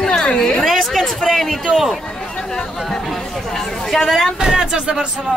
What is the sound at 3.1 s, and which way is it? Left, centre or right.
Speech, centre.